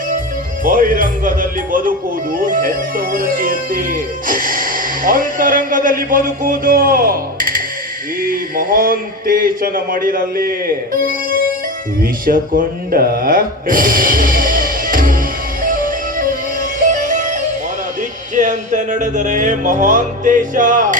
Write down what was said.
ಬಹಿರಂಗದಲ್ಲಿ ಬದುಕುವುದು ಹೆತ್ತವರ ಕೀರ್ತಿ, ಅಂತರಂಗದಲ್ಲಿ ಬದುಕುವುದು ಈ ಮಹಾಂತೇಶನ ಮಡಿಲಲ್ಲಿ ವಿಷಕೊಂಡ. ಮನದಿಚ್ಛೆಯಂತೆ ನಡೆದರೆ ಮಹಾಂತೇಶ.